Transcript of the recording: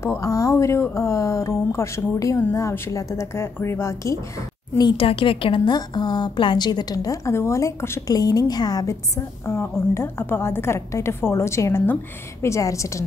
അപ്പോൾ ആ ഒരു റൂം കുറച്ചും കൂടി ഒന്ന് ആവശ്യമില്ലാത്തതൊക്കെ ഒഴിവാക്കി നീറ്റാക്കി വെക്കണമെന്ന് പ്ലാൻ ചെയ്തിട്ടുണ്ട്. അതുപോലെ കുറച്ച് ക്ലീനിങ് ഹാബിറ്റ്സ് ഉണ്ട്. അപ്പോൾ അത് കറക്റ്റായിട്ട് ഫോളോ ചെയ്യണമെന്നും വിചാരിച്ചിട്ടുണ്ട്.